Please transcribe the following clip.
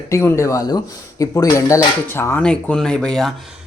గట్టిగా ఉండేవాళ్ళు. ఇప్పుడు ఎండలు అయితే చాలా ఎక్కువ ఉన్నాయి భయ్య.